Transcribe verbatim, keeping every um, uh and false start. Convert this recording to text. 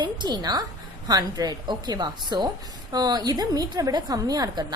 சென்டினா hundred. ஓகேவா? So இது மீட்டரை விட கம்மியாக இருக்கிறதுனால.